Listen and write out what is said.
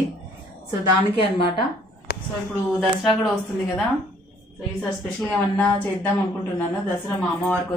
So దానికే అనమాట. So ఇప్పుడు దసరా కూడా వస్తుంది కదా, సో ఈసారి స్పెషల్గా ఏమన్నా చేద్దాం అనుకుంటున్నాను దసరా మా అమ్మవారి.